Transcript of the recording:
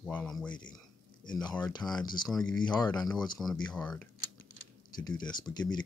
while I'm waiting. In the hard times, it's going to be hard. I know it's going to be hard to do this, but give me the